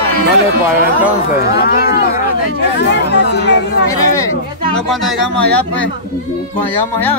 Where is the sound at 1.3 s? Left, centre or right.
Left.